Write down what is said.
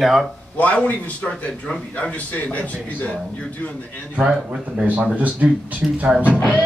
Out. Well, I won't even start that drum beat. I'm just saying that should be the, you're doing the ending. Try it with the bass line, but just do 2 times.